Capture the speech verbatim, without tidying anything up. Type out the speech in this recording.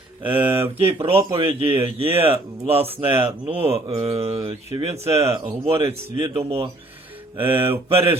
Е, В тій проповіді є, власне, ну, е, чи він це говорить свідомо, е, в.